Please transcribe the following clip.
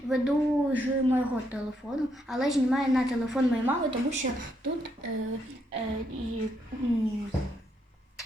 Веду з мого телефону, але знімаю на телефон моєї мами, тому що тут.